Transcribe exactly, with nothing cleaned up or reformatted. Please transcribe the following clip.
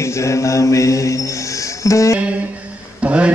ഗണമേ.